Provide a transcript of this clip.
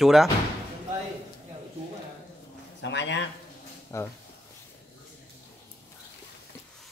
Chú đã. Xong ai nhá. Ờ.